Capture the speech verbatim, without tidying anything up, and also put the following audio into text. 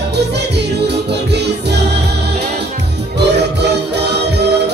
Uzagira urugo rwiza. Urukundo.